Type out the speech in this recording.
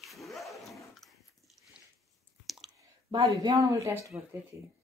भाभी भी आने वाले टेस्ट भरते थे।